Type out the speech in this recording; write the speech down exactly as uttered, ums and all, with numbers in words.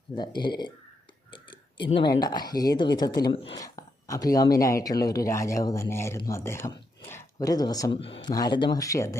എന്ന് വേണ്ട, ഏത് വിധത്തിലും അഭികാമ്യനായിട്ടുള്ള ഒരു രാജാവ് തന്നെയായിരുന്നു അദ്ദേഹം. ഒരു ദിവസം നാരദ മഹർഷി അദ്ദേഹം.